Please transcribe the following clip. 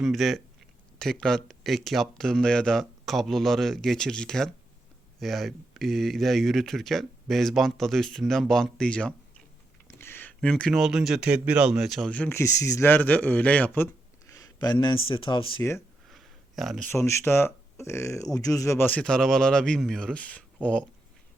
Bir de tekrar ek yaptığımda ya da kabloları geçirirken veya ileri yürütürken bez bantla da üstünden bantlayacağım. Mümkün olduğunca tedbir almaya çalışıyorum ki sizler de öyle yapın. Benden size tavsiye. Yani sonuçta ucuz ve basit arabalara binmiyoruz. O